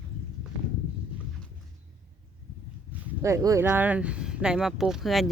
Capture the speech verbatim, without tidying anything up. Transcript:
เอ้ยอุ้ยเราได้มาปลูกเฮือน.